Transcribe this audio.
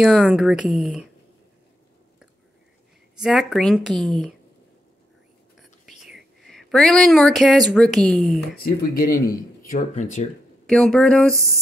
Young rookie. Zack Greinke. Up here. Brailyn Marquez rookie. See if we get any short prints here. Gilberto.